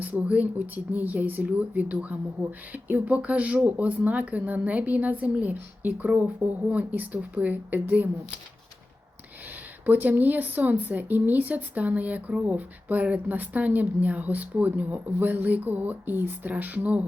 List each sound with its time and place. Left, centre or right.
0.0 s speech: right
9.8 s speech: right